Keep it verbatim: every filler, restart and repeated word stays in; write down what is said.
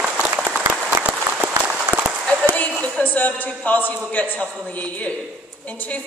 I believe the Conservative Party will get tough on the E U. In two